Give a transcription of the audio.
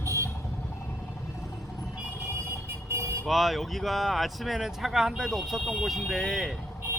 와, 여기가 아침에는 차가 한 대도 없었던 곳인데.